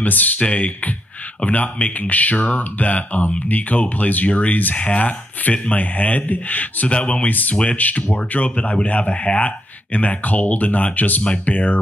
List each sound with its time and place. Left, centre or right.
0.0 s speech: left
0.4 s speech: left
6.9 s speech: left